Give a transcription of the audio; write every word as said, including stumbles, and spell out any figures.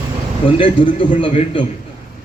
ஒன்றை புரிந்து கொள்ள வேண்டும்.